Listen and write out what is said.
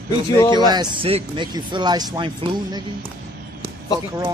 Beat you make your ass sick, make you feel like swine flu, nigga. Fuck corona.